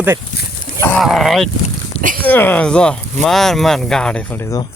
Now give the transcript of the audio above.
જો માર માર ગાડે પડે જો.